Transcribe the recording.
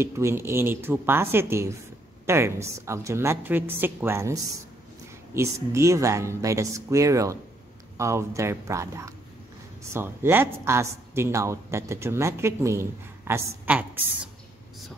Between any two positive terms of geometric sequence is given by the square root of their product. So let us denote that the geometric mean as x. So